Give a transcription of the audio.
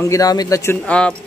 Ang ginamit na tune up.